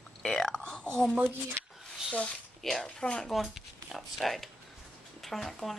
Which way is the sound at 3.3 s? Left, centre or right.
Centre.